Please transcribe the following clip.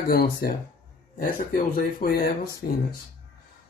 Elegância. Essa que eu usei foi ervas finas.